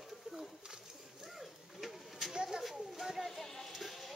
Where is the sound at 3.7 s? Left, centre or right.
Centre.